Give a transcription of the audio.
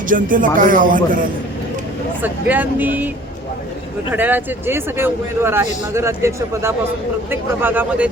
जनतेला काय आवाहन कराल? सगळ्यांनी घड्याळाचे जे सगळे उमेदवार आहेत, नगराध्यक्ष पदापासून प्रत्येक प्रभागामध्ये.